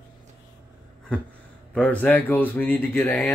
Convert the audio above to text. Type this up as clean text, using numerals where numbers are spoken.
As far as that goes, we need to get a